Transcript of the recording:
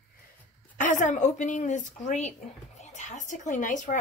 As I'm opening this great, fantastically nice wrap